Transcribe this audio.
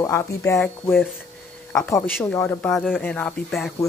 I'll be back with, I'll probably show y'all the butter, and I'll be back with.